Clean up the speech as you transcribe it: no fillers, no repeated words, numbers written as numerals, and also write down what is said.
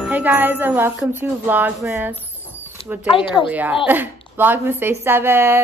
Hey guys, and welcome to Vlogmas. What day are we at? Vlogmas day 7.